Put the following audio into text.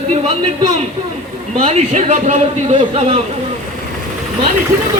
വന്നിട്ടും മനുഷ്യരുടെ പ്രവൃത്തി ദോഷമാണ്. മനുഷ്യനെ.